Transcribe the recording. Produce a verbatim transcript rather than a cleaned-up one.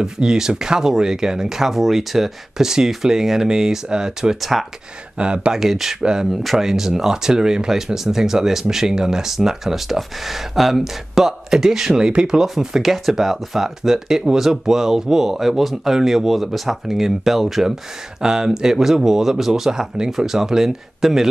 Use of cavalry again, and cavalry to pursue fleeing enemies, uh, to attack uh, baggage um, trains and artillery emplacements and things like this, machine gun nests and that kind of stuff. Um, but additionally, people often forget about the fact that it was a world war. It wasn't only a war that was happening in Belgium. Um, it was a war that was also happening, for example, in the Middle